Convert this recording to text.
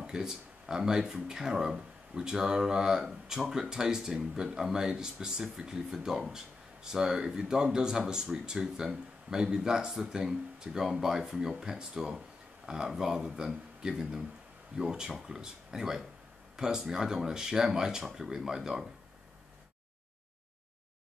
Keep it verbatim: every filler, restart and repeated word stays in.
Market, uh, made from carob, which are uh, chocolate tasting but are made specifically for dogs. So if your dog does have a sweet tooth, then maybe that's the thing to go and buy from your pet store uh, rather than giving them your chocolate. Anyway, personally, I don't want to share my chocolate with my dog.